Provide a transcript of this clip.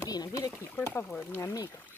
Vira aqui, por favor, minha amiga.